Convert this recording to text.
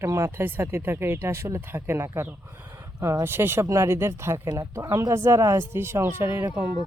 মাথায় ছাতি থাকে, এটা আসলে থাকে না কারো, সেসব নারীদের থাকে না। তো আমরা যারা আছি সংসারে এরকম।